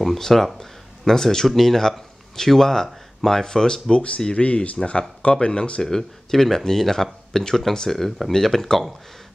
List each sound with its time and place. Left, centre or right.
0.2 s speech: centre
4.3 s speech: left; by 8.9 s centre